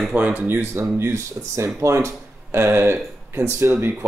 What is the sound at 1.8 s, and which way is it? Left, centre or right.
Speech, right.